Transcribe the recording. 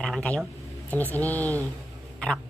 Rawang Gayo, jenis ini rock.